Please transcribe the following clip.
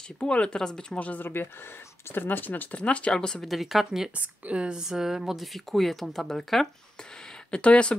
14,5, ale teraz być może zrobię 14 na 14 albo sobie delikatnie zmodyfikuję tą tabelkę. To ja sobie